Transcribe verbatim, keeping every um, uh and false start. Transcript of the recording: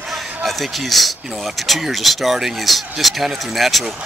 I think he's, you know, after two years of starting, he's just kind of through natural.